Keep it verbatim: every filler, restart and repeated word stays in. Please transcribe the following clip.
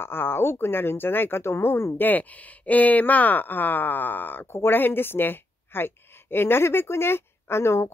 多くなるんじゃないかと思うんで、えー、まあ、あここら辺ですね。はい。えー、なるべくね、あの、